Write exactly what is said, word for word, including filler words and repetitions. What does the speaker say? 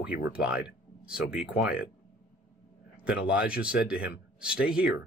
He replied, so be quiet. Then Elijah said to him, "Stay here.